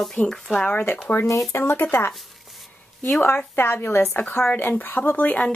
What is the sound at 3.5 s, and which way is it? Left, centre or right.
A woman's voice, left.